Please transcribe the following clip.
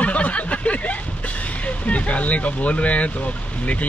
निकालने का बोल रहे हैं तो अब निकले।